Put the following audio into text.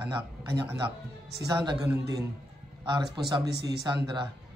Kanyang anak. Si Sandra ganun din. Responsable si Sandra.